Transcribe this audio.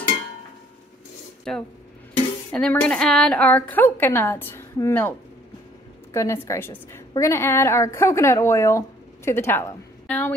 Stove. And then we're going to add our coconut milk. Goodness gracious. We're going to add our coconut oil to the tallow. Now we